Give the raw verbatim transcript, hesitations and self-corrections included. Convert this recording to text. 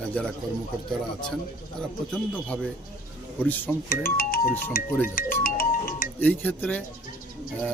যারা কর্মকর্তারা আছেন, তারা প্রচণ্ডভাবে পরিশ্রম করেন, পরিশ্রম করে যাচ্ছেন। এই ক্ষেত্রে।